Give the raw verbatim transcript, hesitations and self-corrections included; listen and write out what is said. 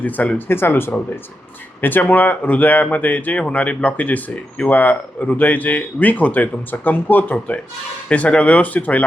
चालू आहेत, हे चालूच राहू द्यायचे. ह्याच्यामुळं हृदयामध्ये जे होणारे ब्लॉकेजेस आहे किंवा हृदय जे वीक होतं आहे तुमचं, कमकुवत होतं आहे, हे सगळं व्यवस्थित व्हायला.